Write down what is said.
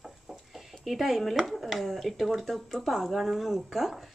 ഈ ടൈമിൽ ഇട്ട് കൊടുത്ത ഉപ്പ് പാകമാണെന്ന് നോക്കുക.